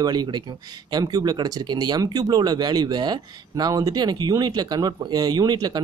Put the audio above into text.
Value கிடைக்கும். M கியூப்பில் கிடச்சிருக்கு. இந்த எம் கியூப்பில் உள்ள வேல்யூவை நான் வந்துட்டு எனக்கு யூனிட்டில் கன்வெர்ட்.